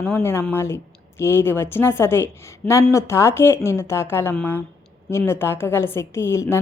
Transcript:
అని నమ్మాలి. ఏది వచ్చినా సరే నన్ను తాకే నిన్ను తాకాలమ్మా. నిన్ను తాకగల శక్తి.